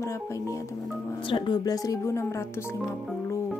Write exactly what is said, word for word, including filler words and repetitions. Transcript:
Berapa ini ya teman-teman? dua belas ribu enam ratus lima puluh.